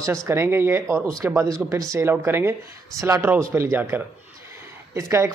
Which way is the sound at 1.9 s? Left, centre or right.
Right.